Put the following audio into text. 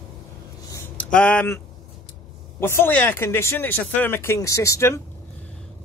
We're fully air conditioned. It's a Thermo King system.